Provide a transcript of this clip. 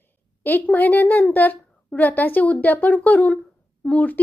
एक महिन्यानंतर व्रताचे उद्यापन करून मूर्ती.